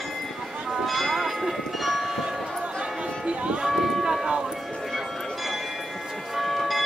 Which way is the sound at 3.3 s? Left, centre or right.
Right.